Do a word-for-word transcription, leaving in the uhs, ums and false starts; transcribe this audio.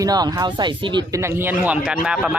พี่น้องเฮาใส่ชีวิตเป็นนักเรียนร่วมกันมาประมาณ